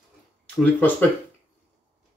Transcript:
Really crispy.